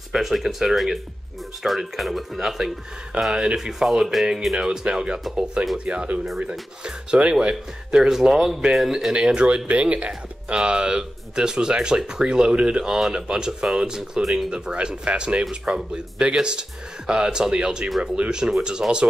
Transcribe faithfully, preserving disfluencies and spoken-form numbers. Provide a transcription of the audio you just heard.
Especially considering it you know, started kind of with nothing. Uh, and if you followed Bing, you know, it's now got the whole thing with Yahoo and everything. So anyway, there has long been an Android Bing app. Uh, this was actually preloaded on a bunch of phones, including the Verizon Fascinate was probably the biggest. Uh, it's on the L G Revolution, which is also